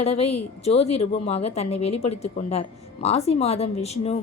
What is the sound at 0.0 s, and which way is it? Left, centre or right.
A woman's voice, left.